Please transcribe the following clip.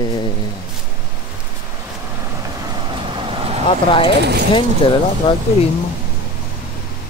Atraer gente, ¿verdad? Atraer turismo.